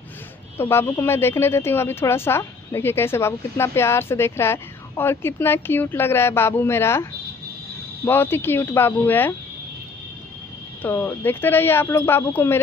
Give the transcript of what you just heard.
तो बाबू को मैं देखने देती हूँ अभी थोड़ा सा। देखिए कैसे बाबू कितना प्यार से देख रहा है और कितना क्यूट लग रहा है बाबू मेरा, बहुत ही क्यूट बाबू है। तो देखते रहिए आप लोग बाबू को मेरे।